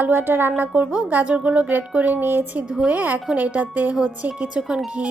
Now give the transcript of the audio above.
হালুয়াটা রান্না করব। গাজরগুলো গ্রেট করে নিয়েছি ধুয়ে। এখন এটাতে হচ্ছে কিছুক্ষণ ঘি